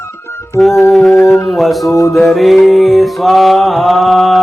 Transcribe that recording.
ॐ वसुधरे स्वाहा।